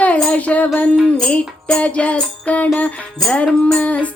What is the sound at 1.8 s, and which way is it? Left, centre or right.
Speech, left.